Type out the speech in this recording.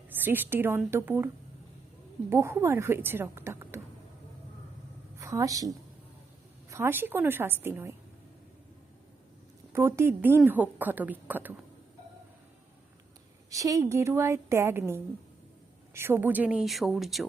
সৃষ্টির অন্তপুর বহুবার হয়েছে রক্তাক্ত। ফাঁসি, ফাঁসি কোনো শাস্তি নয়, প্রতিদিন হোক ক্ষত বিক্ষত। সেই গেরুয়ায় ত্যাগ নেই, সবুজে নেই শৌর্য।